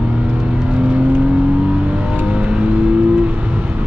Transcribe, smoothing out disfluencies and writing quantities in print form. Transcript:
(no speech)